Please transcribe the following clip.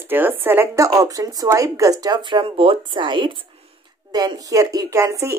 Select the option swipe gesture from both sides. Then here you can see